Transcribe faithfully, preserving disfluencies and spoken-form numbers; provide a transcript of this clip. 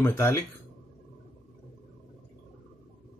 Metallic.